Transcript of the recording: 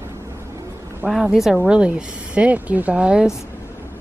Wow, these are really thick, you guys.